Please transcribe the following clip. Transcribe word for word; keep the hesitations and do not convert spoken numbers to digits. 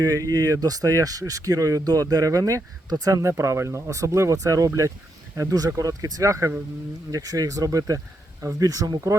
І достаєш шкірою до деревини, то це неправильно. Особливо це роблять дуже короткі цвяхи, якщо їх зробити в більшому кроці.